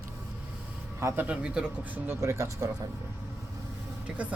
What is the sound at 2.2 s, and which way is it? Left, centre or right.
Speech, right.